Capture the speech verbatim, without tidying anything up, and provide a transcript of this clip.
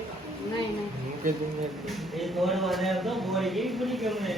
નહીં નહીં. હું કે તમને એ દોડવા જાય તો બોડી કેવી બની કે અમને.